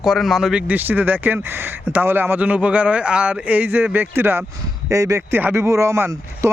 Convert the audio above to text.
করেন, মানবিক দৃষ্টিতে দেখেন, তাহলে আমার জন্য উপকার হয়। আর এই যে ব্যক্তিরা, এই ব্যক্তি হাবিবুর রহমান।